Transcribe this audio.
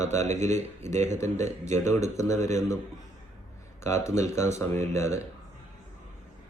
അല്ലെങ്കിൽ ഇദ്ദേഹത്തിന്റെ ജഡം എടുക്കുന്നവരെയൊന്നും കാത്തു നിൽക്കാൻ സമയമില്ലാതെ.